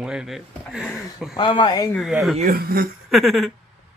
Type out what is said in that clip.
Why am I angry at you?